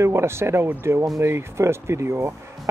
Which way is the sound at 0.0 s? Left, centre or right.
Right.